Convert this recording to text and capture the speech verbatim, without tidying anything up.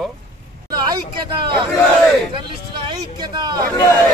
ఐక్యత, జర్నలిస్టుల ఐక్యత.